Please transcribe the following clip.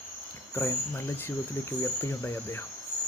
ഇത്രയും നല്ല ജീവിതത്തിലേക്ക് ഉയർത്തുകയുണ്ടായി അദ്ദേഹം.